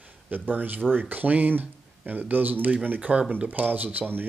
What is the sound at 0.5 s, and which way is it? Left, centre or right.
Speech, right.